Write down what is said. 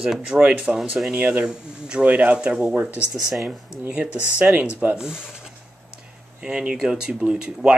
A Droid phone, so any other Droid out there will work just the same. And you hit the settings button, and you go to Bluetooth,